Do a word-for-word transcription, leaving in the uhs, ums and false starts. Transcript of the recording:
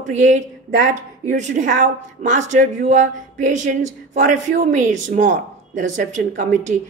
Appropriate that you should have mastered your patience for a few minutes more. The reception committee.